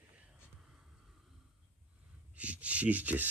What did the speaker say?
She's just